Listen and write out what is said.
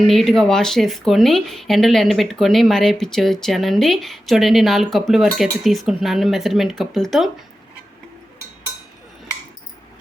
నీట్గా వాష్ చేసుకొని ఎండలో ఎండబెట్టుకొని మరేపిచ్చి వచ్చానండి. చూడండి, 4 కప్పుల వరకు అయితే తీసుకుంటున్నాను మెజర్మెంట్ కప్పులతో.